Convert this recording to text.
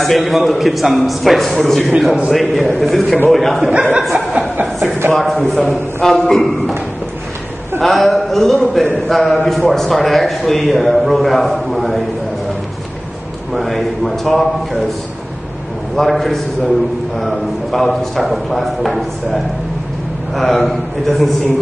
I just want to keep some space for the people. Late, yeah. This is Cambodia after, right? 6 o'clock 27. A little bit before I start, I actually wrote out my talk because a lot of criticism about these type of platforms is that it doesn't seem